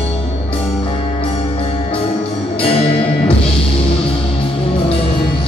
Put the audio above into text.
(no speech)